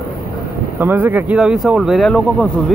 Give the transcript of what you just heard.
Se me hace que aquí David se volvería loco con sus